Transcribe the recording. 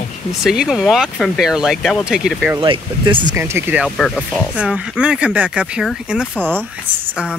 So you can walk from Bear Lake. That will take you to Bear Lake, but this is going to take you to Alberta Falls. So I'm going to come back up here in the fall. It's